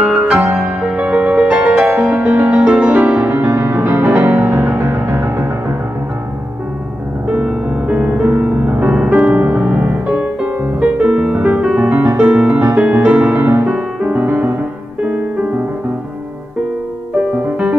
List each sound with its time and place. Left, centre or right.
0.0 s music: centre
3.4 s music: right
7.2 s music: centre
9.3 s music: right
11.8 s music: right
12.3 s music: right
13.4 s music: right